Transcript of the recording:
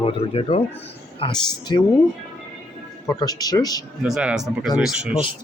II, a z tyłu, pokaż krzyż. No zaraz, no pokazuję Tam jest krzyż.